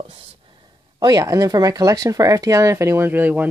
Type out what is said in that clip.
Oh yeah, and then for my collection for FT Island, if anyone's really